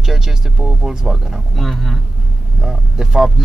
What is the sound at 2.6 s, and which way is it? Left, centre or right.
Speech, centre.